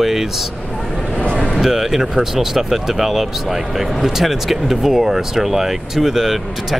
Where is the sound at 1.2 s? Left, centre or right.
Left.